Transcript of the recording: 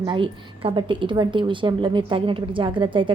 ఉన్నాయి. కాబట్టి ఇటువంటి విషయంలో మీరు తగినటువంటి జాగ్రత్త అయితే.